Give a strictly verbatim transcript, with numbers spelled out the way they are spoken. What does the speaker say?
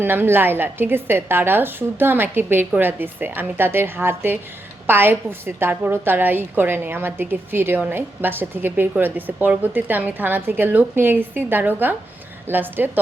নাম লাইলা, ঠিক আছে? তারা শুধু আমাকে বের করে দিছে। আমি তাদের হাতে পায়ে পড়ছি, তারপরও তারা ই করে নাই, আমার দিকে ফিরেও নাই, বাসা থেকে বের করে দিছে। পরবর্তীতে আমি থানা থেকে লোক নিয়ে গেছি, দারোগা লাস্টে।